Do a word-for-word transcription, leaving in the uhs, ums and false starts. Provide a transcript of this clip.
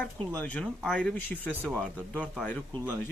Her kullanıcının ayrı bir şifresi vardır. dört ayrı kullanıcı.